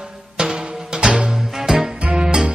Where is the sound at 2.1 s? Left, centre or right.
Right.